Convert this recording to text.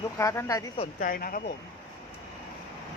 ลูกค้าท่านใดที่สนใจนะครับผม